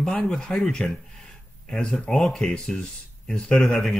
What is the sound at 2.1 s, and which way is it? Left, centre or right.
Speech, centre.